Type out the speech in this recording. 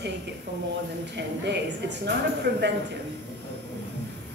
Take it for more than 10 days. It's not a preventive.